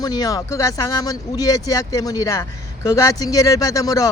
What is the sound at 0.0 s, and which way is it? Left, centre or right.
A man's voice, centre.